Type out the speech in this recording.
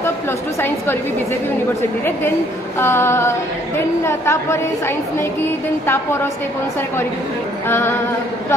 ତ +2 ସାଇନ୍ସ କରିବି ବିଜେପି ୟୁନିଭର୍ସିଟିରେ। ଦେନ୍ ତାପରେ ସାଇନ୍ସ ନେଇକି ଦେନ୍ ତାପର ଷ୍ଟେପ୍ ଅନୁସାରେ କରିବି।